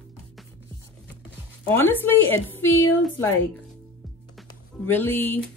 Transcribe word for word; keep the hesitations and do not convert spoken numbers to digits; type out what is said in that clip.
Honestly, it feels like really